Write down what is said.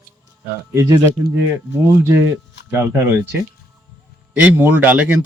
এই যে দেখেন যে মূল যে ডালটা রয়েছে, এই মূল ডালে কিন্তু।